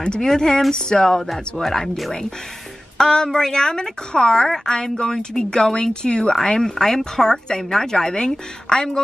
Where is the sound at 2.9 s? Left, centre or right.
Left.